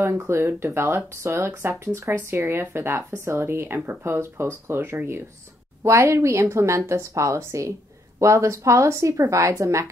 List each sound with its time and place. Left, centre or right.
0.3 s speech: right
5.8 s a woman's voice: right